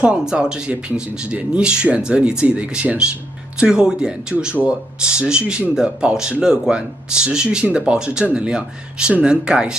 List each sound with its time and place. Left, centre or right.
0.0 s speech: centre